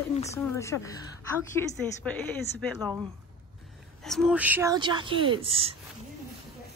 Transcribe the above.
In some of the shop. How cute is this? But it is a bit long. There's more shell jackets.